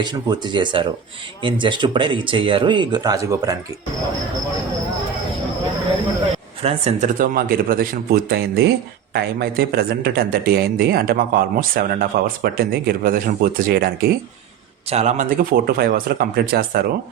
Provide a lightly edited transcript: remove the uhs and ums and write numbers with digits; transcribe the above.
పూర్తి చేశారు. ఈయన జస్ట్ ఇప్పుడే రీచ్ అయ్యారు ఈ రాజగోపురానికి. ఫ్రెండ్స్, ఇంతటితో మా గిరి ప్రదక్షిణ పూర్తయింది. టైం అయితే ప్రజెంట్ 10:30 అయింది. అంటే మాకు ఆల్మోస్ట్ 7.5 అవర్స్ పట్టింది గిరి ప్రదక్షిణ పూర్తి చేయడానికి. చాలామందికి 4 to 5 అవర్స్లో కంప్లీట్ చేస్తారు.